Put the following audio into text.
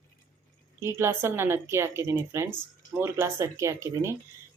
ಈ ಗ್ಲಾಸಲ್ಲಿ ನಾನು ಅಕ್ಕಿ ಹಾಕಿದ್ದೀನಿ ಫ್ರೆಂಡ್ಸ್. 3 ಗ್ಲಾಸ್ ಅಕ್ಕಿ ಹಾಕಿದ್ದೀನಿ.